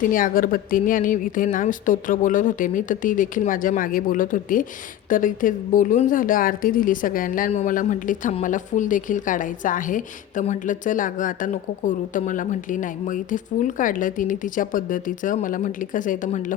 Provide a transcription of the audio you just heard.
तिने अगरबत्तीने आणि इथे ना स्तोत्र बोलत होते मी, तर ती देखील माझ्या मागे बोलत होती. तर इथे बोलून झालं, आरती दिली सगळ्यांना आणि मग मला म्हटली थांब, मला फूल देखील काढायचं आहे. तर म्हटलं चल अगं आता नको करू, तर मला म्हटली नाही. मग इथे फूल काढलं तिने तिच्या पद्धतीचं. मला म्हटली कसं आहे, तर म्हटलं.